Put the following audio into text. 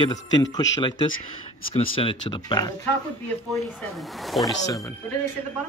Get a thin cushion like this, it's going to send it to the back. The top would be a 47. 47. What did I say the bottom?